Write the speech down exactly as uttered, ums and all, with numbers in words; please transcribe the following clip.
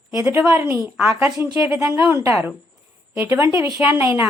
ఎదుటివారిని ఆకర్షించే విధంగా ఉంటారు. ఎటువంటి విషయాన్నైనా.